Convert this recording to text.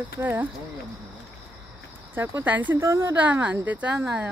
했어요. 자꾸 당신 돈으로 하면 안 되잖아요.